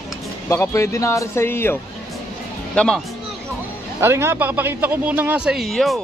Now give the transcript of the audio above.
Baka pwede na ari sa iyo. Tama. Ari nga, pakapakita ko muna nga sa iyo.